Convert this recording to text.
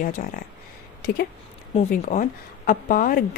जा रहा है। ठीक है, मूविंग ऑन, अपार।